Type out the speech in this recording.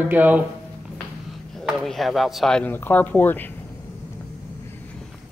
Go. And then we have outside in the carport.